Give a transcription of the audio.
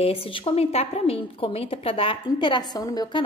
De comentar para mim, comenta para dar interação no meu canal.